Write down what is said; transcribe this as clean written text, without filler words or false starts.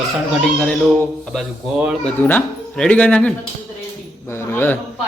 લસણ કટિંગ કરેલું, આ બાજુ ગોળ, બધું ના રેડી કરી નાખ્યું ને? બરોબર.